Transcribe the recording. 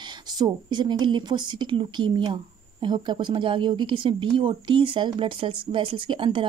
सो इसे हम कहेंगे lymphocytic leukaemia. I hope कि आपको समझ आ गई होगी कि इसमें बी और T cell blood cells vessels के अंदर।